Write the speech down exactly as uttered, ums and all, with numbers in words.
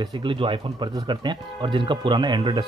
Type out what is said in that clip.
Basically जो iPhone purchase करते हैं और जिनका पुराना एंड्रॉइड।